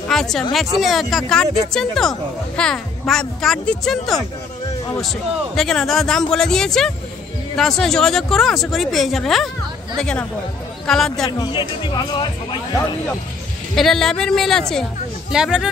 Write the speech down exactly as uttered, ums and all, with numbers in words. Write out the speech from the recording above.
আচ্ছা, vaccine card দিচ্ছেন তো? হ্যাঁ, কার্ড দিচ্ছেন তো? অবশ্যই। দেখে না, দাদা দাম বলে দিয়েছে, দাদার সঙ্গে যোগাযোগ করো, আশা করি পেয়ে যাবে। হ্যাঁ, দেখে নাও কালার দেখো। এটা ল্যাবের মেল আছে, ল্যাবরেটরি।